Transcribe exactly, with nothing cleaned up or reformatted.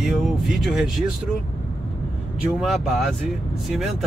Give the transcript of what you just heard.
O vídeo registro de uma base cimentada.